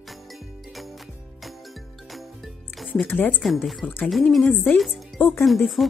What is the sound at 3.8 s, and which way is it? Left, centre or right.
Speech, centre.